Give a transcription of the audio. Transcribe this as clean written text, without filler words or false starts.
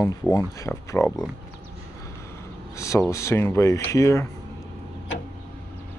Won't have problem. So same way here.